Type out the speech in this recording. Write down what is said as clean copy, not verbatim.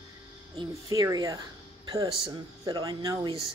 inferior person that I know is